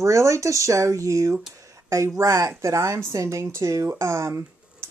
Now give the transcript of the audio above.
Really to show you a rack that I am sending to.